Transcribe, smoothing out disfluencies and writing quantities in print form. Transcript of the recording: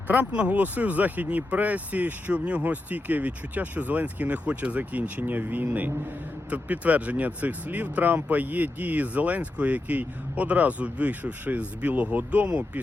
Трамп наголосив західній пресі, що в нього стійке відчуття, що Зеленський не хоче закінчення війни. То підтвердження цих слів Трампа є дії Зеленського, який, одразу вийшовши з Білого дому.